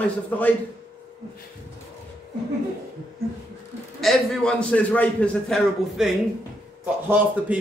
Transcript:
Have died. Everyone says rape is a terrible thing, but half the people